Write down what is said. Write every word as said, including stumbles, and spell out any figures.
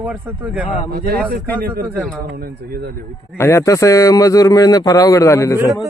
वर्ष तो घेणार. म्हणजे इथंच तीन एकरचं आहे सोनवण्यांचं हे झाले होते. आणि आता तसं मजूर मिळणं फार अवघड झालेलं सर.